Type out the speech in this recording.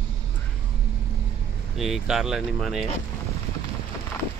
ఈ కార్లన్నీ మనయే.